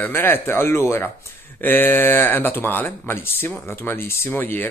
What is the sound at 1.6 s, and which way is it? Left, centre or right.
Speech, left.